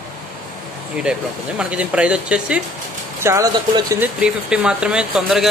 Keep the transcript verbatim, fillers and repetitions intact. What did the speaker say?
ఈ టైప్లో ఉంటుంది. మనకి దీని ప్రైస్ వచ్చేసి చాలా తక్కువలో వచ్చింది, త్రీ ఫిఫ్టీ మాత్రమే. తొందరగా.